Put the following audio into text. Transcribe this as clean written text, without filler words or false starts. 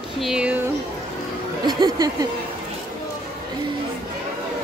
You.